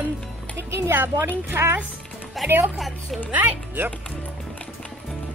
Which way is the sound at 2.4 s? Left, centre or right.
Right.